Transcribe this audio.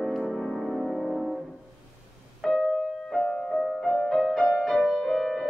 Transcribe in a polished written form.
(no speech)